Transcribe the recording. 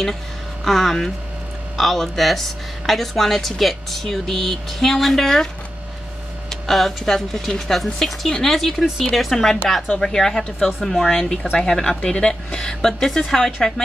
All of this. I just wanted to get to the calendar of 2015-2016, and as you can see, there's some red dots over here. I have to fill some more in because I haven't updated it. But this is how I track my